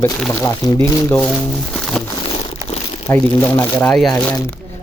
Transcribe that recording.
Iba't ibang klaseng dingdong. Ay, dingdong Nagaraya, ayan.